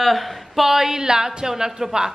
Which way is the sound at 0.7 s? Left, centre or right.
Centre.